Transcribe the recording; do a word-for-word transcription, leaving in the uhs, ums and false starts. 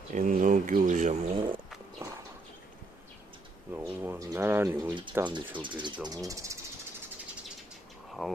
役の行者もどうも奈良にも行ったんでしょうけれども。